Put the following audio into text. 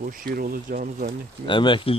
Boş yer olacağını zannetmiyorum. Emekli.